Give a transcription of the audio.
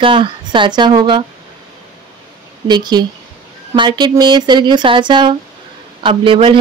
का सांचा होगा। देखिए मार्केट में इस तरीके का सांचा अवेलेबल है।